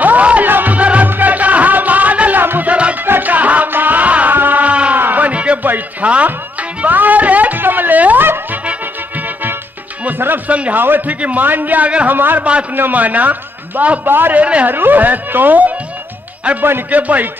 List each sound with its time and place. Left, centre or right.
0.0 s music: right
5.0 s a sound: right
6.8 s music: right
10.0 s speech: right
10.5 s a man's voice: right
10.8 s a man's voice: right
12.2 s a man's voice: right
14.4 s a man's voice: right
14.7 s a man's voice: right